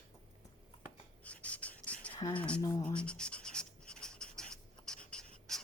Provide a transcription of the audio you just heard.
ฮานอย